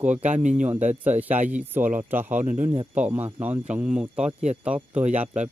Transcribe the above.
Kua kab me nyuam ntawd txawm xya yim txuas los rau hauv nws lub niag paum mas hnov ntsoov mus tob ciaj tob tuag ya plawv.